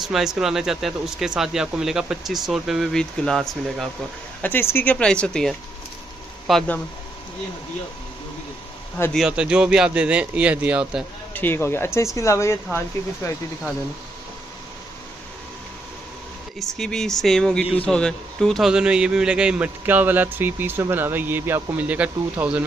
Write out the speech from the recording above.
Customise करवाना चाहते हैं तो उसके साथ ही आपको मिलेगा 2500 रुपये में विद ग्लास मिलेगा आपको। अच्छा, इसकी क्या प्राइस होती है पाकदामन? ये हदिया होती है, जो भी हदिया होता है, जो भी आप दे दें ये हदिया होता है। ठीक हो गया। अच्छा, इसके अलावा ये थाल की कुछ वैरायटी दिखा देना। इसकी भी सेम होगी 2000 में ये भी मिलेगा। ये मटका वाला 3 पीस में बना हुआ है, ये भी आपको मिलेगा 2000।